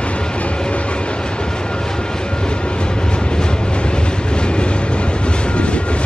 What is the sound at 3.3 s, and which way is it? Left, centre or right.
Train, left.